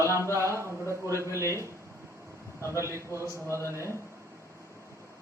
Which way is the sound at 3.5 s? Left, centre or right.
Left.